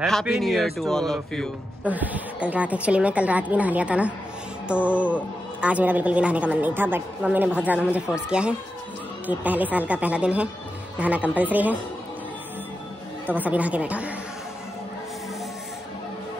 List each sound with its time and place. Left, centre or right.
0.0 s a man's voice: centre
13.3 s a man's voice: centre